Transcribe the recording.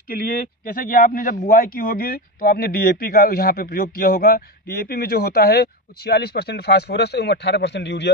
के लिए जैसे कि आपने जब बुआई की होगी तो आपने डीएपी का यहाँ पे प्रयोग किया होगा। डीएपी में जो होता है वो 46% फास्फोरस एवं 18% यूरिया।